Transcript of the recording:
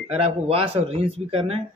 अगर आपको वॉश और रिंस भी करना है।